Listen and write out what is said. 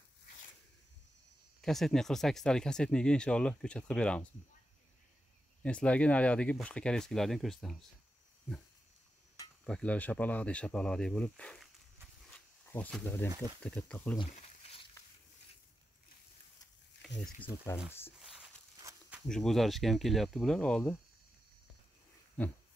Kasetni 48 talik kasetniga inshaalloh ko'chat qilib beramiz. Endi sizlarga naryoqdagi boshqa koreyskilarni ham ko'rsatamiz. Baklari shapaloqdek shapaloqdek bo'lib, hosillarni ham katta-katta qilib koreyskiy sortlarimiz. Уже bo'zarishga ham kelyapti bular oldi.